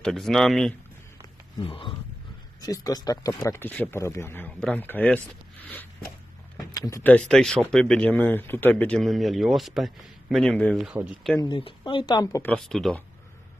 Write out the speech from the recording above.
Tak z nami. No. Wszystko jest tak to praktycznie porobione. Bramka jest. Tutaj z tej szopy będziemy mieli ospę. Będziemy wychodzić tędy, no i tam po prostu do.